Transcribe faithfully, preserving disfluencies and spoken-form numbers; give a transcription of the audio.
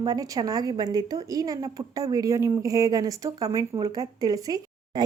ಚೆನ್ನಾಗಿ ಬಂದಿತ್ತು. ಈ ನನ್ನ ಪುಟ್ಟ ವಿಡಿಯೋ ನಿಮಗೆ ಹೇಗೆ ಅನಿಸ್ತು ಕಮೆಂಟ್ ಮೂಲಕ ತಿಳಿಸಿ.